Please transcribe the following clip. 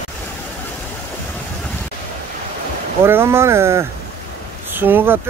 오래간만에 숭어가.